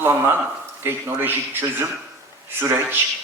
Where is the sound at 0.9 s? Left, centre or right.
Right.